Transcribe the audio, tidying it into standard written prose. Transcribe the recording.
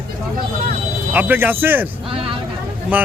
আপনি গাছের?